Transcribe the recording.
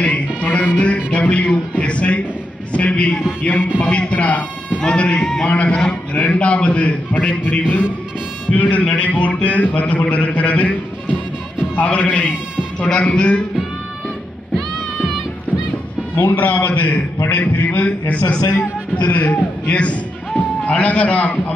தொடர்ந்து WSI செல்வி M Pavithra Madurai மாநகரம் இரண்டாவது படைப்பிரிவு பீடு நடைபோட்டு வந்து கொண்டிருக்கிறது. அவர்களை தொடர்ந்து மூன்றாவது படைப்பிரிவு SSI திரு எஸ் அழகராம்.